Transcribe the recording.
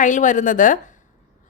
Style വരുന്നത്.